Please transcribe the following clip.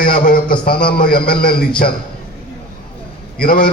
51 స్థానాల్లో ఎమ్మెల్యేలు ఇచ్చారు. 20.